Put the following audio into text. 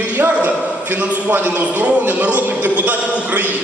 Мільярда фінансування на оздоровлення народних депутатів України.